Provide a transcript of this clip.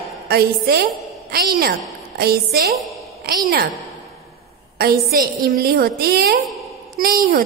ऐसे ऐनक, ऐसे ऐनक। ऐसे इमली होती है? नहीं होती।